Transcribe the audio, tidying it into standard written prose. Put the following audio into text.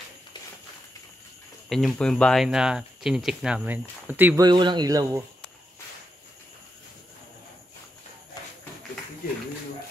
Yan yung po yung bahay na chinicheck namin. Ang tibay, walang ilaw oh.